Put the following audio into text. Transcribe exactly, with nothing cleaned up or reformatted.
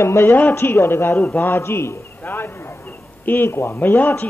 မရထိတော့ တကားတို့ဘာကြည့် ဒါကြည့် အေးကွာ မရထိ။